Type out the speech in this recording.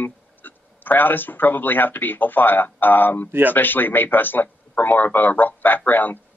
Proudest would probably have to be Hellfire, especially me personally, from more of a rock background.